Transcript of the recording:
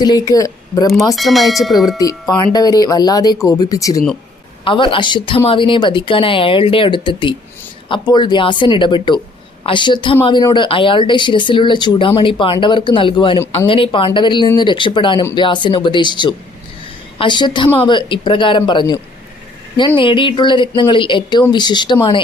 ലേക്ക് ബ്രഹ്മാസ്ത്രമയച്ച പ്രവൃത്തി പാണ്ഡവരെ വല്ലാതെ കോപിപ്പിച്ചിരുന്നു. അവർ അശ്വത്ഥാമാവിനെ വധിക്കാനായി അയാളുടെ അടുത്തെത്തി. അപ്പോൾ വ്യാസൻ ഇടപെട്ടു. അശ്വത്ഥാമാവിനോട് അയാളുടെ ശിരസിലുള്ള ചൂഡാമണി പാണ്ഡവർക്ക് നൽകുവാനും അങ്ങനെ പാണ്ഡവരിൽ നിന്ന് രക്ഷപ്പെടാനും വ്യാസൻ ഉപദേശിച്ചു. അശ്വത്ഥാമാവ് ഇപ്രകാരം പറഞ്ഞു: ഞാൻ നേടിയിട്ടുള്ള രത്നങ്ങളിൽ ഏറ്റവും വിശിഷ്ടമാണ്.